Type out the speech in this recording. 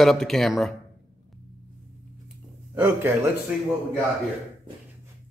Set up the camera. Okay, let's see what we got here.